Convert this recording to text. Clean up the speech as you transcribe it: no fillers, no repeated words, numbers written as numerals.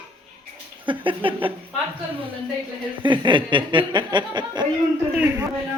Popcorn అంటే ఇట్లా help. అయి ఉంటుంది.